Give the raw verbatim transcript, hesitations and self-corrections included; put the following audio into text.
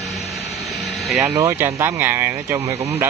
Thì giá lúa trên tám ngàn này nói chung thì cũng đỡ.